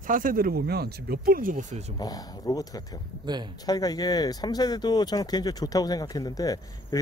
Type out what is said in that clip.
4세대를 보면 지금 몇 번을 접었어요, 지금. 아, 로봇 같아요. 네. 차이가 이게 3세대도 저는 개인적으로 좋다고 생각했는데.